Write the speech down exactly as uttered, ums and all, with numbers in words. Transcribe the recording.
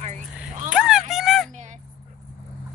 Come on, Athena.